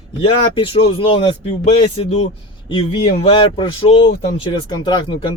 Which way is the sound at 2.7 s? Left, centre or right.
Left.